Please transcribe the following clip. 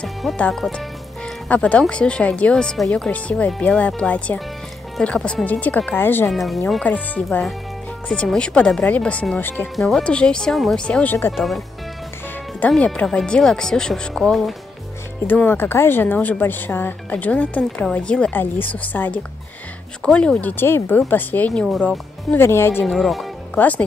Вот так вот. А потом Ксюша одела свое красивое белое платье. Только посмотрите, какая же она в нем красивая. Кстати, мы еще подобрали босоножки. Но вот уже и все, мы все уже готовы. Потом я проводила Ксюшу в школу и думала, какая же она уже большая. А Джонатан проводил Алису в садик. В школе у детей был последний урок. Ну, вернее, один урок. Классный.